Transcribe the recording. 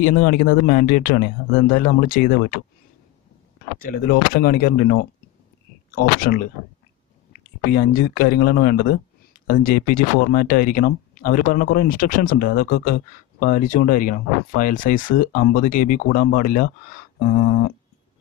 എന്ന് കാണിക്കുന്നത് മാൻഡേറ്ററി ആണ്. അതെന്തായാലും നമ്മൾ ചെയ്തേ പറ്റൂ. ചിലതിൽ ഓപ്ഷൻ കാണിക്കാറുണ്ട് നോ ഓപ്ഷനിൽ. ഇപ്പോൾ ഈ 5 കാര്യങ്ങളാണ് വേണ്ടത്. അതും JPG format ആയിരിക്കണം. അവർ പറഞ്ഞ കുറേ ഇൻസ്ട്രക്ഷൻസ് ഉണ്ട്, അതൊക്കെ പാലിച്ചുകൊണ്ടായിരിക്കണം. File size 50 KB കൂടാൻ പാടില്ല.